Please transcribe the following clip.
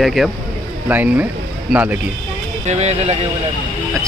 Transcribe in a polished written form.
है कि अब लाइन में ना लगिए। 6 बजे से लगे हुए।